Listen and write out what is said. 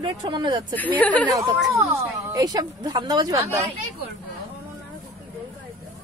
সমানো যাচ্ছে, তুমি এখন নাও তো। এইসব ধান্দাবাজি বাদ দাও।